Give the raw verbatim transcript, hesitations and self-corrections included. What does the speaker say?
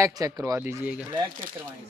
Check करवा दीजिएगा। Black check करवाएं।